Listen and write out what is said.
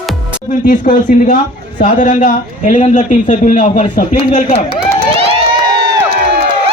తీసుకోవాల్సిందిగా సాదరంగా ఎలగందుల టీం సభ్యుల్ని ఆహ్వానిస్తాం. Please welcome.